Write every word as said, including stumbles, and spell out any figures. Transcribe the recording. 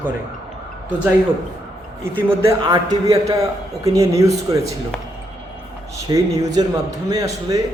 করে। তো যাই হোক, ইতিমধ্যে আর টিভি একটা ওকে নিয়ে নিউজ করেছিল, সেই নিউজের মাধ্যমে আসলে।